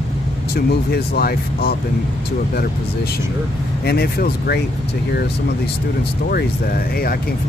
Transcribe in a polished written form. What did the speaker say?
to move his life up into a better position. Sure. And it feels great to hear some of these student stories that, hey, I came from